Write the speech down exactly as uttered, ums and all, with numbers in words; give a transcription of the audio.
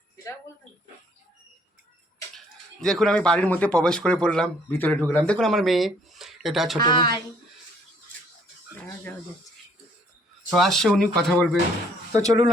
দেখুন, আমি বাড়ির মধ্যে প্রবেশ করে পড়লাম, ভিতরে ঢুকলাম। দেখুন আমার মেয়ে, এটা ছোট মেয়ে। তো আসছে, উনি কথা বলবে। তো চলুন।